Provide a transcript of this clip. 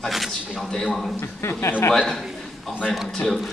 Excuse me, all day long, looking at what, all night long too.